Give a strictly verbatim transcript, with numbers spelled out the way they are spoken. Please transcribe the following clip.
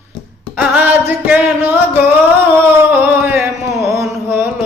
আজ কেন গো এমন হলো?